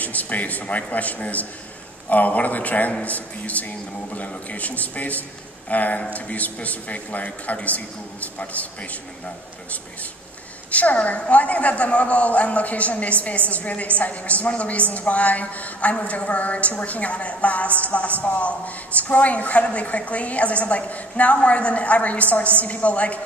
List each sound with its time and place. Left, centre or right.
0.0 s a woman's voice: left
10.7 s a woman's voice: left